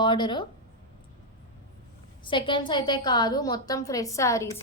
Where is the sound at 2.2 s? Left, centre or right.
Centre.